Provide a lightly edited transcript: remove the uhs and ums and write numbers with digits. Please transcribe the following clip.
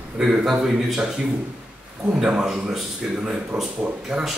Regretatului Mircea Chivu. Cum ne-am ajuns noi să scriem de noi în ProSport? Chiar așa.